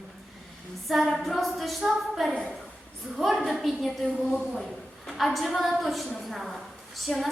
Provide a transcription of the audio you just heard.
Сара просто йшла вперед з гордо піднятою головою, адже вона точно знала, що вона.